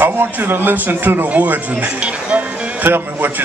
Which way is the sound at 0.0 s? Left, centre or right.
Right.